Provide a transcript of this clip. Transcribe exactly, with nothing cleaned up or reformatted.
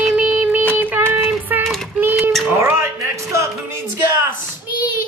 Me, me, I'm first, me, me. All right, next up, who needs gas? Me.